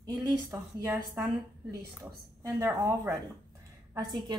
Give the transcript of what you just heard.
Y listo, ya están listos. And they're all ready. Así que.